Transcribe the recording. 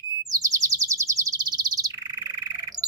(no speech)